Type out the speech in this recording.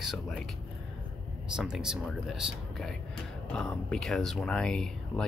So like something similar to this, okay? Because when I